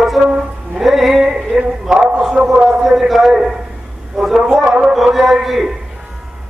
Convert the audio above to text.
वचन ने ही इन महापुरुषों को रास्ते दिखाए और जब वो हालत हो जाएगी।